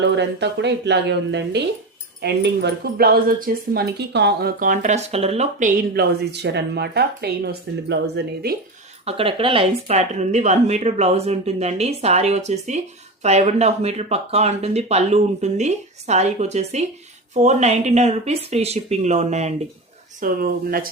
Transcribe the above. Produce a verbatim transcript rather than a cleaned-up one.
Over అంతా కూడా ఇట్లాగే ఉందండి ఎండింగ్ వరకు. బ్లౌజ్ వచ్చేసి మనకి కాంట్రాస్ట్ కలర్లో ప్లెయిన్ బ్లౌజ్ ఇచ్చారనమాట. ప్లెయిన్ వస్తుంది బ్లౌజ్ అనేది. అక్కడక్కడ లైన్స్ ప్యాటర్న్ ఉంది. One metre blouse ఉంటుందండి. సారీ వచ్చేసి five and half metre పక్కా ఉంటుంది. పళ్ళు ఉంటుంది. సారీకి వచ్చేసి four ninety nine rupees free షిప్పింగ్లో ఉన్నాయండి. సో నచ్చి.